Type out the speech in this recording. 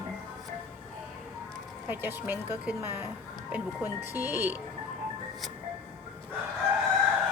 ไพ่ Judgment ก็ขึ้นมาเป็นบุคคลที่